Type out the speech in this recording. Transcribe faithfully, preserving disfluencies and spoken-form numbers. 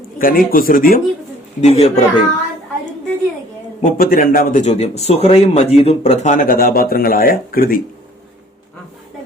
കനി കുസൃതിയും ദിവ്യപ്രഭയും. അരുന്ധതി. മുപ്പത്തിരണ്ടാമത്തെ ചോദ്യം, സുഹ്റയും മജീദും പ്രധാന കഥാപാത്രങ്ങളായ കൃതി?